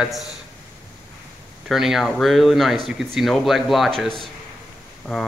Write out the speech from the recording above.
That's turning out really nice. You can see no black blotches.